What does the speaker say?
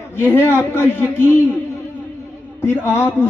ये है आपका यकीन। फिर आप।